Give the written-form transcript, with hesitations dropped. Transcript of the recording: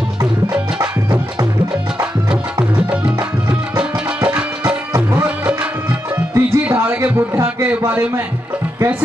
और तीजी ढाल के बुढ़ा के बारे में कैसे।